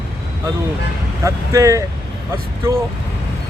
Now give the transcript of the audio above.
ಅದು ಕತ್ತೆ ಫಸ್ಟು.